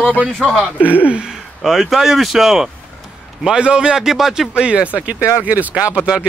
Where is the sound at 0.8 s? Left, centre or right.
Left.